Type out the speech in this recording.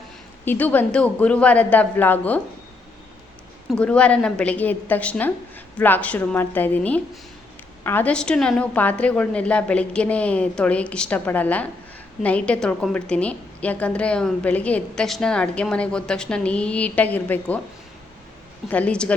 ಇದು ಬಂದು ಗುರುವಾರದ ವ್ಲಾಗು. ಗುರುವಾರ ನಾನು ಬೆಳಗ್ಗೆ ಎದ್ದ ತಕ್ಷಣ ವ್ಲಾಗ್ ಶುರು ಮಾಡ್ತಾಯಿದ್ದೀನಿ. ಆದಷ್ಟು ನಾನು ಪಾತ್ರೆಗಳನ್ನೆಲ್ಲ ಬೆಳಗ್ಗೆನೇ ತೊಳೆಯೋಕ್ಕೆ ಇಷ್ಟಪಡಲ್ಲ, ನೈಟೇ ತೊಳ್ಕೊಂಬಿಡ್ತೀನಿ. ಯಾಕಂದರೆ ಬೆಳಗ್ಗೆ ಎದ್ದ ತಕ್ಷಣ ಅಡುಗೆ ಮನೆಗೆ ಹೋದ ತಕ್ಷಣ ನೀಟಾಗಿರಬೇಕು, ಗಲೀಜು.